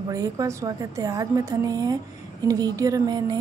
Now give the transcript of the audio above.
एक बार स्वागत है। आज मैं थने इन वीडियो रे मांयने।